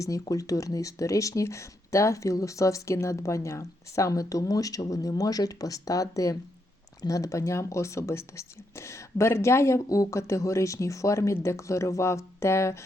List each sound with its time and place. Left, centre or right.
0.0 s speech: left